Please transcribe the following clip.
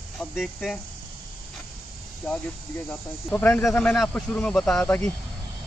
अब देखते हैं क्या गिफ्ट दिया जाता है। तो फ्रेंड्स, जैसा मैंने आपको शुरू में बताया था कि